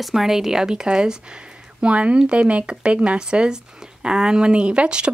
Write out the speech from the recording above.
A smart idea because, one, they make big messes, and when they eat vegetables,